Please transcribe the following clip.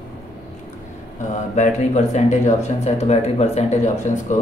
Battery percentage options है, तो battery percentage options को।